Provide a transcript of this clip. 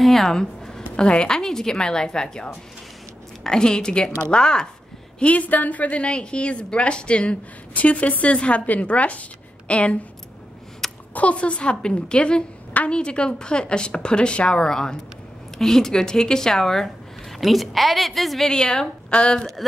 Am. Okay, I need to get my life back, y'all. I need to get my life. He's done for the night. He's brushed and toofuses have been brushed and kisses have been given. I need to go put a shower on. I need to go take a shower. I need to edit this video of the